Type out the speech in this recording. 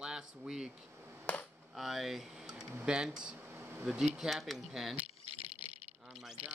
Last week I bent the decapping pin on my